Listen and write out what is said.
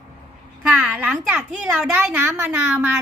ค่ะ หลังจากที่เราได้น้ำมะนาวมา